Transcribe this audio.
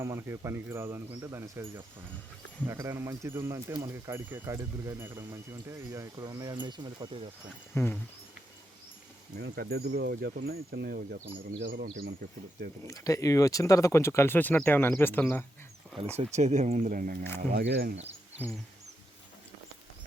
మనకి పనికి రాదు అనుకుంటే దాన్ని సేల్ చేస్తామండి. ఎక్కడైనా మంచిది ఉందంటే మనకి కాడెద్దులు కానీ ఎక్కడైనా మంచిగా ఉంటే ఇక ఇక్కడ ఉన్నాయి అమ్మేసి మళ్ళీ కొత్తవి చేస్తాం. నేను పెద్ద ఎద్దులు ఒక జత ఉన్నాయి, చిన్న ఒక జత ఉన్నాయి, రెండు జతలు ఉంటాయి మనకి ఎప్పుడు చేతులు. అంటే ఇవి వచ్చిన తర్వాత కొంచెం కలిసి వచ్చినట్టు ఏమైనా అనిపిస్తుందా? కలిసి వచ్చేది ఏముందిలేండి, ఇంకా అలాగే ఇంకా.